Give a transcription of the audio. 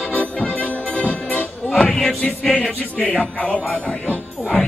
A nie wszystkie jabłka opadają. A